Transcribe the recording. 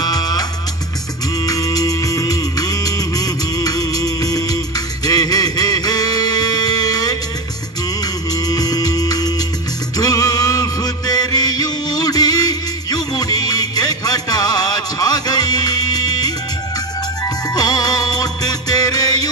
हे हे हे हे। जुल्फ तेरी यूं उड़ी यूं मुड़ी के घटा छा गई, होंठ तेरे।